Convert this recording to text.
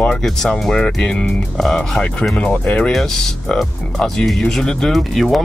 Park it somewhere in high criminal areas, as you usually do. You won't.